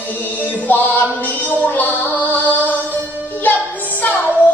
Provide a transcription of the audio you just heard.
犯了那一手。